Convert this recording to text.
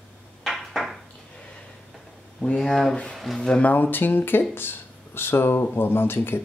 We have the mounting kit. So, well, mounting kit.